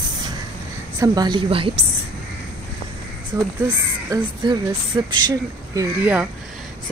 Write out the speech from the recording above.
Some Bali vibes. So this is the reception area.